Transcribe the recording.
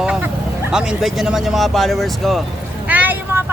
Ma'am, invite nyo naman yung mga followers ko. Ay, yung mga